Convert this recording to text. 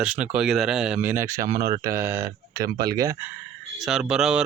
ದರ್ಶನಕ್ಕೆ ಹೋಗಿದ್ದಾರೆ ಮೀನಾಕ್ಷಿ ಅಮ್ಮನವ್ರ ಟೆಂಪಲ್ಗೆ. ಸೊ ಅವ್ರು ಬರೋವರೆಗೂ.